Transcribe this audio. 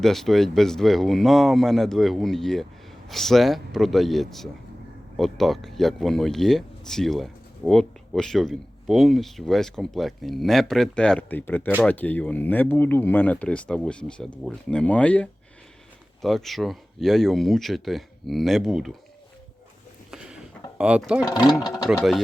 Де стоять без двигуна, у мене двигун є. Все продається. Отак, як воно є, ціле. От ось він. Повністю весь комплектний. Не притертий. Притирати я його не буду. В мене 380 вольт немає. Так що я його мучити не буду. А так він продає.